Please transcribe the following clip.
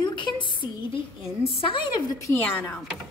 You can see the inside of the piano.